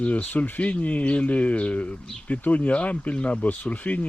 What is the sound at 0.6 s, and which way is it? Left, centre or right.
Speech, left.